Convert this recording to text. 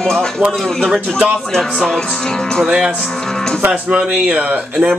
One of the Richard Dawson episodes where they asked Fast Money an